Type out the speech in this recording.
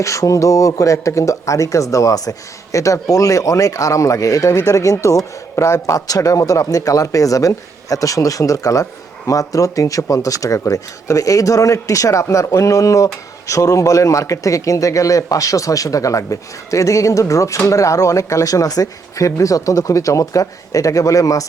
সুন্দর করে একটা কিন্তু আরি কাজ দেওয়া আছে, এটা পরলে অনেক আরাম লাগে। এটার ভিতরে কিন্তু প্রায় 5-6টার মতন আপনি কালার পেয়ে যাবেন, এত সুন্দর সুন্দর কালার, মাত্র 350 টাকা করে। তবে এই ধরনের টি শার্ট আপনার অন্য অন্য শোরুম বলেন মার্কেট থেকে কিনতে গেলে 500-600 টাকা লাগবে। তো এদিকে কিন্তু ড্রপ শোল্ডারে আরও অনেক কালেকশন আছে, ফেব্রিক্স অত্যন্ত খুবই চমৎকার, এটাকে বলে মাস।